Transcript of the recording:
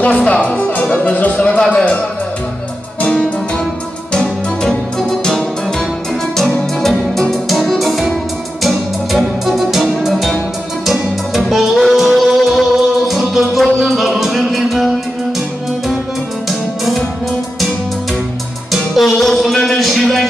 Costa, Dumnezeu sănătate! O, fută Doamne, la lume vină. O, lele și.